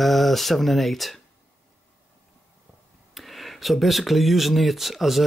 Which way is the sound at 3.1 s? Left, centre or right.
Centre.